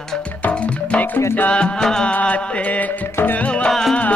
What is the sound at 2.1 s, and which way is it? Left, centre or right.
Music, left.